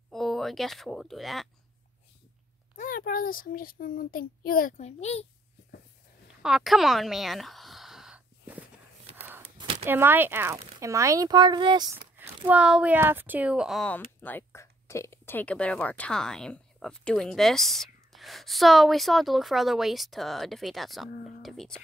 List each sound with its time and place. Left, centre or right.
0.1 s speech: centre
2.8 s a child's voice: left
6.4 s a sound: centre
9.8 s speech: centre